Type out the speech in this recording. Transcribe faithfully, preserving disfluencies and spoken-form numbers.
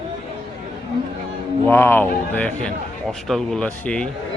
Wow, দেখেন অস্টালগুলা সেই।